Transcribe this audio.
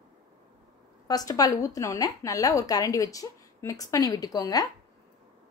First பால் ஊற்றினோடனே நல்லா ஒரு கரண்டி வச்சு மிக்ஸ் பண்ணி விட்டுக்கோங்க.